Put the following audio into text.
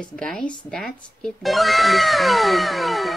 Guys, that's it guys. And this.